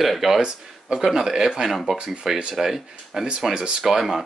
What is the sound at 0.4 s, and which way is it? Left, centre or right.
Speech, right.